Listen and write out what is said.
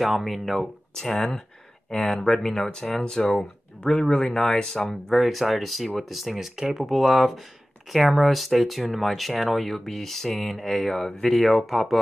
Xiaomi Note 10 and Redmi Note 10. So really, really nice. I'm very excited to see what this thing is capable of. Camera, stay tuned to my channel. You'll be seeing a video pop up.